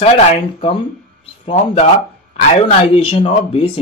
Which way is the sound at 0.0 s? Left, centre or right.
Left.